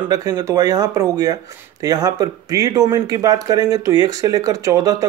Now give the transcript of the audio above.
रखेंगे तो y यहाँ पर हो गया। तो यहाँ पर प्री डोमेन की बात करेंगे तो 1 से लेकर 14 तक।